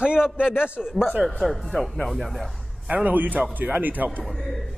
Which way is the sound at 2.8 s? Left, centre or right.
Right.